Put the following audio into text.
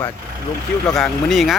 ลงคิวแล้วก็มื้อนี้งาน